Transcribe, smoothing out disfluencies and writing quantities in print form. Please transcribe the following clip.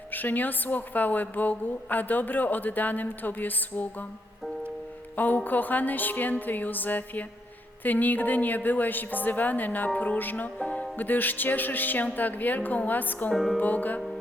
Przyniosło chwałę Bogu, a dobro oddanym Tobie sługom. O ukochany święty Józefie, Ty nigdy nie byłeś wzywany na próżno, gdyż cieszysz się tak wielką łaską u Boga.